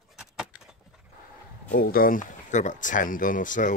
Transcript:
All done. Got about 10 done or so.